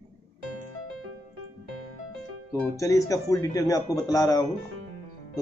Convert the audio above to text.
तो चलिए इसका फुल डिटेल मैं आपको बतला रहा हूँ। तो